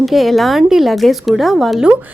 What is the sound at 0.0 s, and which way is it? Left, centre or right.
Speech, centre.